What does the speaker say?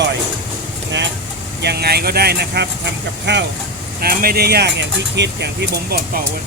ร่อย นะยังไงก็ได้นะครับทำกับข้าวนะไม่ได้ยากอย่างที่คิดอย่างที่ผมบอกต่อ